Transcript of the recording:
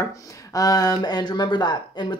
And remember that. And with